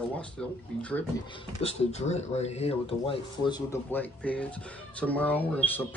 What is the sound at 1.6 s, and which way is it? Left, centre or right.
Speech, left.